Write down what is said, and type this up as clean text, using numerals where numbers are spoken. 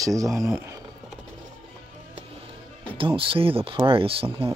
On it. Don't say the price. I'm not.